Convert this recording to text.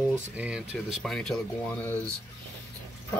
And to the spiny tail iguanas.